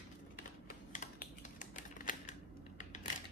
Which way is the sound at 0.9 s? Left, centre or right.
Left.